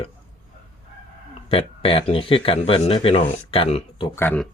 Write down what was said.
88นี่คือกันเบิ้ลนะพี่น้องกันตัวกัน